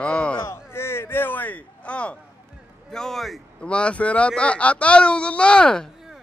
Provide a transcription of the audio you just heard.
Yeah, that way. That way. I said I thought it was a 9.